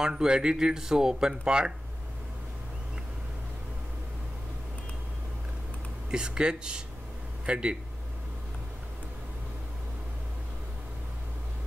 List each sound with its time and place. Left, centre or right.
0.0 s speech: centre
6.0 s speech: centre